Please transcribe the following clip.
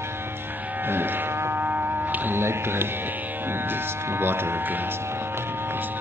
I like to have this water, a glass of water.